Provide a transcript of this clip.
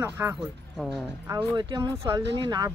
ৰখা হ'ল। আৰু এতিয়া মোৰ ছোৱালীজনী নাৰ্ভ।